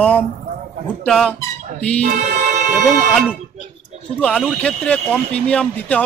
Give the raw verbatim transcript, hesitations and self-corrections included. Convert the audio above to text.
গম, ভুট্টা, তিল এবং আলু। শুধু আলুর ক্ষেত্রে কম প্রিমিয়াম দিতে হবে।